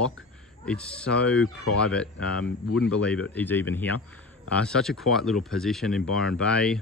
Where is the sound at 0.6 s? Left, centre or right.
Centre.